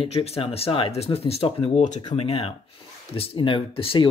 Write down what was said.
It drips down the side. There's nothing stopping the water coming out. This, you know, the seal.